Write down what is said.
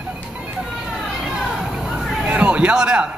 Middle, yell it out.